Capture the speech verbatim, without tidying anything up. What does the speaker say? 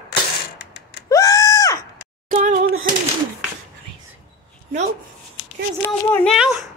Ah! Gone all the honey. Nope. There's no more now.